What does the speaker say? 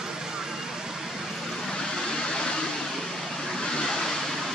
(no speech)